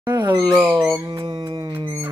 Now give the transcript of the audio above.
Hello.